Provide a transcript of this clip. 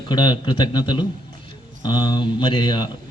కూడా కృతజ్ఞతలు. మరి.